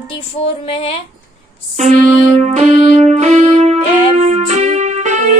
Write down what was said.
24 में है C D E F G।